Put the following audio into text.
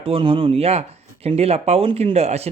आठवण म्हणून या खिंडीला पावनखिंड असे.